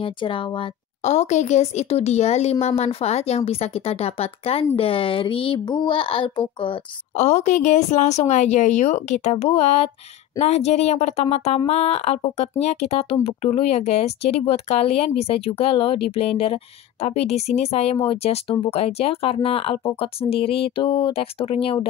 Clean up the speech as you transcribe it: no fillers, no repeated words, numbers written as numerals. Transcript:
Jerawat. Oke guys, itu dia 5 manfaat yang bisa kita dapatkan dari buah alpukat. Oke guys, langsung aja yuk kita buat. Nah, jadi yang pertama-tama alpukatnya kita tumbuk dulu ya guys. Jadi buat kalian bisa juga loh di blender. Tapi di sini saya mau just tumbuk aja karena alpukat sendiri itu teksturnya udah